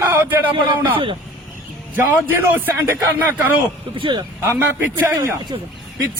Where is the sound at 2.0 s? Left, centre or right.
Right.